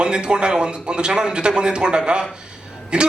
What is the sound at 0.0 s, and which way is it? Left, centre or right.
A man's voice, right.